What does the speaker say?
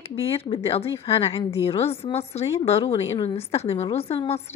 كبير بدي أضيف هنا عندي رز مصري، ضروري إنه نستخدم الرز المصري.